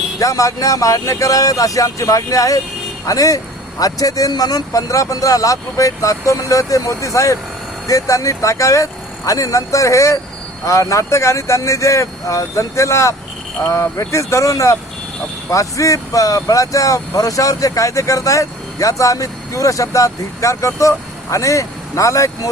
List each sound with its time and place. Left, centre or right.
0.2 s speech: left
7.9 s speech: left